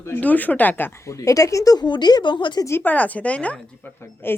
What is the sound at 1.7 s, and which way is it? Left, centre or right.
Speech, left.